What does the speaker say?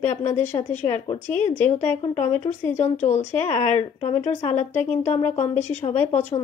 আপনাদের সাথে শেয়ার করছি। যেহেতু এখন টমেটোর সিজন চলছে, আর টমেটোর সালাদটা কিন্তু আমরা কম বেশি সবাই পছন্দ।